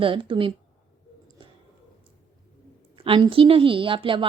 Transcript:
तुम्ही आणखीनही आपल्या.